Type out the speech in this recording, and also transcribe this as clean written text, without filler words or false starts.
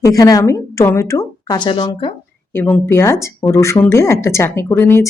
এখানে আমি টমেটো, কাঁচা লঙ্কা এবং পেঁয়াজ ও রসুন দিয়ে একটা চাটনি করে নিয়েছি।